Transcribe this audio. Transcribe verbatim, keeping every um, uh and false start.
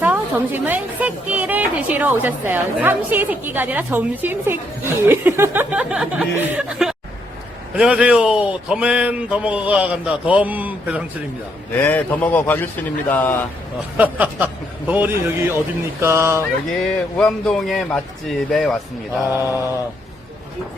점심을 세끼를 드시러 오셨어요. 삼시 세끼가 아니라 점심 세끼. 안녕하세요. 덤앤 더먹어가 간다. 덤 배상철입니다. 네, 더먹어 곽일순입니다. 덤어린 여기 어딥니까? 여기 우암동의 맛집에 왔습니다. 아,